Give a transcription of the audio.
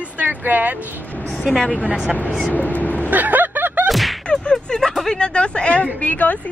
Sister Gretch? Sinabi ko na sa Facebook. Sinabi na daw sa FB ko si